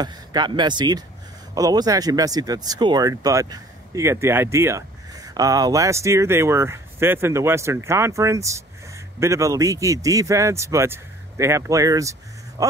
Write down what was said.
Got messied, although it wasn't actually Messi that scored, but you get the idea. Last year, they were 5th in the Western Conference. Bit of a leaky defense, but they have players.